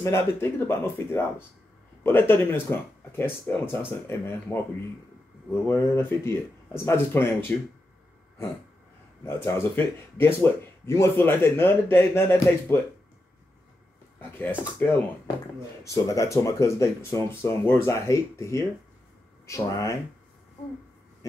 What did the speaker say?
May not be thinking about no $50. But let 30 minutes come. I cast a spell on time. I said, hey man, Marco, where that 50 at? I said, I'm just playing with you. Huh. Now times are fit. Guess what? You won't feel like that none of the day, none of that next, but I cast a spell on you. Right. So like I told my cousin today, some words I hate to hear, trying.